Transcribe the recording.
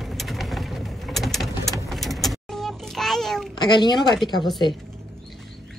A galinha não vai picar você.